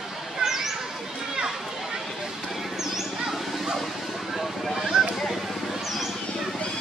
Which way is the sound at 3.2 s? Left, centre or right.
Centre.